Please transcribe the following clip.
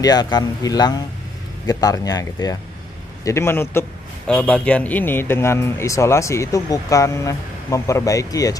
Dia akan hilang getarnya gitu ya. Jadi menutup bagian ini dengan isolasi itu bukan memperbaiki ya.